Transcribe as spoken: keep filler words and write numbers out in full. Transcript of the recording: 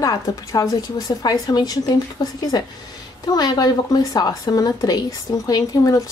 Data, por causa que você faz realmente no tempo que você quiser. Então é, agora eu vou começar, ó, semana três, tem quarenta e um minutos.